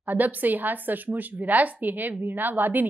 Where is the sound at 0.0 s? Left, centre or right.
Right.